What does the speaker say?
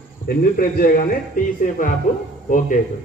8 press చేయగానే tea safe app okay అవుతుంది.